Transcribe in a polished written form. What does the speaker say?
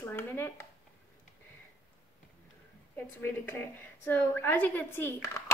Slime in it. It's really clear. So as you can see,